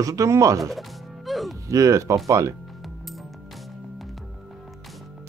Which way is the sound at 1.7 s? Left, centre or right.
Right.